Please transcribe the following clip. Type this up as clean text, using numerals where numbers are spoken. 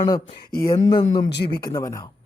എന്നെന്നും ജീവിക്കുന്നവനാ.